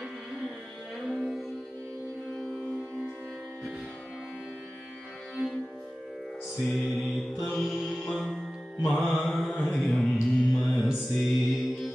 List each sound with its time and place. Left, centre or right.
1.0 s music: centre
5.3 s music: centre
6.9 s mantra: centre